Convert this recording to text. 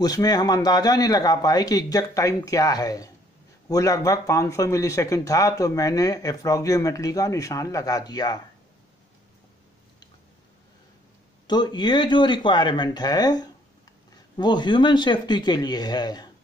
उसमें हम अंदाज़ा नहीं लगा पाए कि एग्जैक्ट टाइम क्या है। वो लगभग 500 मिलीसेकंड था, तो मैंने अप्रॉक्सीमेटली का निशान लगा दिया। तो ये जो रिक्वायरमेंट है वो ह्यूमन सेफ्टी के लिए है।